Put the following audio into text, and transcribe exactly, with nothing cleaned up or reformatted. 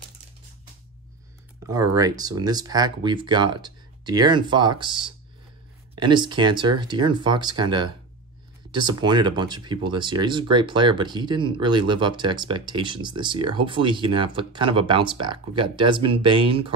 All right, so in this pack, we've got De'Aaron Fox, Enes Kanter. De'Aaron Fox kind of disappointed a bunch of people this year. He's a great player, but he didn't really live up to expectations this year. Hopefully he can have kind of a bounce back. We've got Desmond Bane,